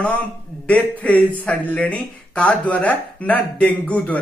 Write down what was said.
Death ହେଇ ସାରିଲେଣି। କାହା ଦ୍ଵାରା ନା ଡେଙ୍ଗୁ ଦ୍ଵାରା।